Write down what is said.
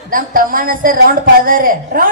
ನಮ್ ತಮ್ಮನ sir round ಪಾದಾರೆ.